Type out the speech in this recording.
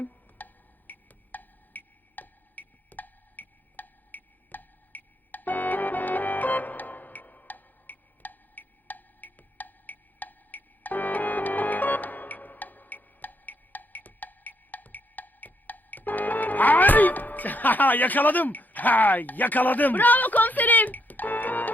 Ay! Yakaladım. Ha, yakaladım. Bravo komiserim.